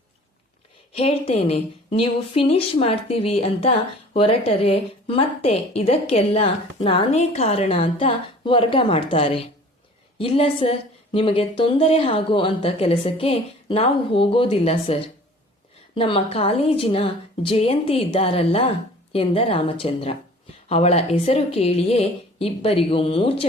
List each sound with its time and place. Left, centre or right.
0.9 s a woman's voice: left